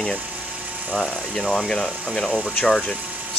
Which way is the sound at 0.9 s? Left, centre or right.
Centre.